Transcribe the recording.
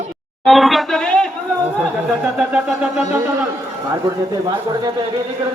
बाहेर करून येते, बाहेर करून येते.